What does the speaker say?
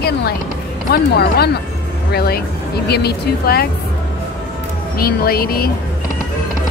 Link. One more, one more. Really? You give me two flags? Mean lady.